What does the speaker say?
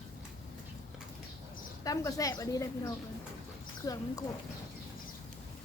ตำกระแสบอันนี้เลยพี่น้องเลยเครื่องมันครบ